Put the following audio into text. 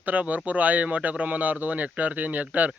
भरपूर आहे मोठ्या प्रमाणावर, 2 हेक्टर 3 हेक्टर.